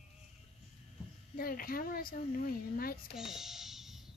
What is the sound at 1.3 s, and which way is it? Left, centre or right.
Speech, left.